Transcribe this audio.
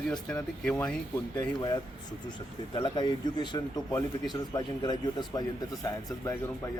जी असते ना, ती केव्हाही कोणत्याही वयात सुचू शकते. त्याला काही एज्युकेशन, तो क्वालिफिकेशनच पाहिजे, ग्रॅज्युएटच पाहिजे, त्याचं सायन्सच बॅकग्राऊंड पाहिजे.